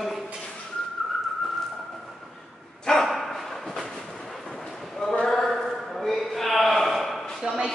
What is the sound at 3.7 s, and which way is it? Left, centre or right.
Train, centre.